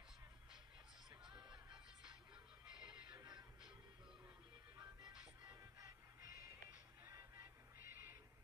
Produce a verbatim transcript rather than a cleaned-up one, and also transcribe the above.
Six dollars.